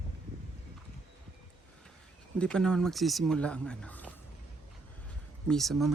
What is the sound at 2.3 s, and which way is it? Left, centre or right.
Speech, centre.